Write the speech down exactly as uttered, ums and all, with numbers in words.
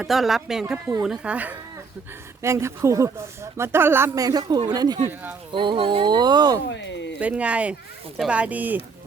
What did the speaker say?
ต้อนรับแมงทับพลูนะคะ แมงทับพลู มาต้อนรับแมงทับพลูนั่นนี่โอ้โห เป็นไง สบายดี